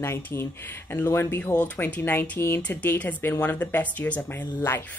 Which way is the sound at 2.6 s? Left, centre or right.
Centre.